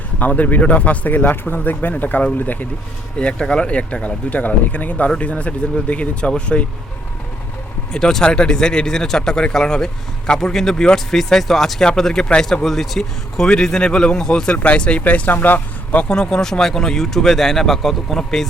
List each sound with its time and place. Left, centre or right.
0.2 s speech: left
3.2 s speech: centre
7.9 s speech: centre; by 16.0 s left
16.0 s speech: centre